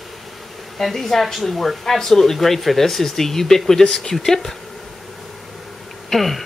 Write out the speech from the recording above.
And these actually work absolutely great for this, is the ubiquitous Q-tip.